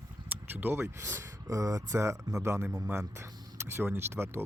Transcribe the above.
Чудовий. Це на даний момент сьогодні 4.